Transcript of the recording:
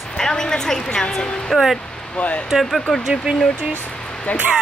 I don't think that's how you pronounce it. What? What? Typical dippy notice.